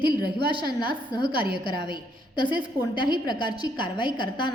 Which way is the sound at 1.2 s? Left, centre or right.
Right.